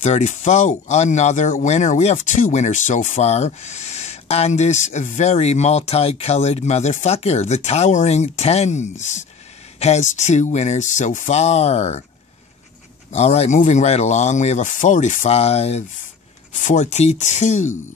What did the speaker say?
34, another winner. We have two winners so far on this very multicolored motherfucker. The Towering Tens has two winners so far. All right, moving right along, we have a 45, 42.